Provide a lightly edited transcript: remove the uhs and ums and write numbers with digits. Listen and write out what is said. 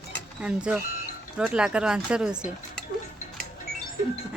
અને જો રોટલા કરવાનું શરૂ છે.